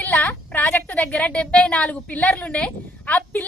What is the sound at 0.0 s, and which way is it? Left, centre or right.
A woman's voice, left.